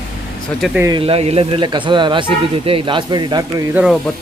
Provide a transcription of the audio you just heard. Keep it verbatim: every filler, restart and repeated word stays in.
ಸ್ವಚ್ಛತೆ ಇಲ್ಲ, ಎಲ್ಲಂದ್ರಲ್ಲೇ ಕಸದ ರಾಶಿ ಬಿದ್ದೈತೆ. ಇಲ್ಲಿ ಹಾಸ್ಪಿಟಲ್ ಡಾಕ್ಟ್ರು ಇದರೋ.